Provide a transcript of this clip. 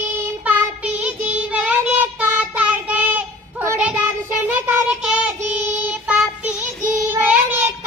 पापी जीवन का तर गए थोड़े दर्शन करके जी, पापी जीवन।